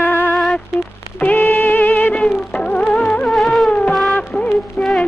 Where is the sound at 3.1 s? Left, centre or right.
Centre.